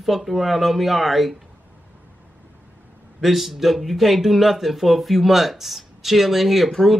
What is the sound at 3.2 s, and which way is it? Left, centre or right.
Speech, centre.